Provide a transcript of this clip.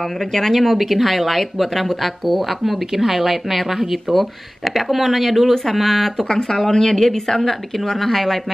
Rencananya mau bikin highlight buat rambut aku. Aku mau bikin highlight merah gitu. Tapi aku mau nanya dulu sama tukang salonnya, dia bisa nggak bikin warna highlight.